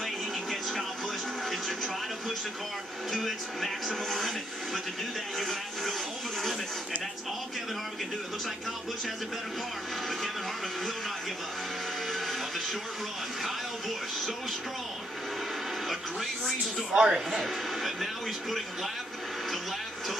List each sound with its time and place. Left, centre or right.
0.0 s television: centre
3.1 s speech: centre
5.4 s speech: centre
12.1 s music: centre
13.4 s speech: centre
16.9 s speech: right
17.3 s speech: centre